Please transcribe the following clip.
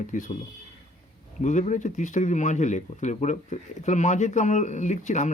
30 হলো। বুঝতে পেরেছো? 30টাকে যদি মাঝে লেখো তাহলে উপরে, তাহলে মাঝে তো আমরা লিখছি না, আমরা।